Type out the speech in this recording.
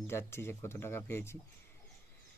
যাচ্ছি যে কত টাকা পেয়েছি।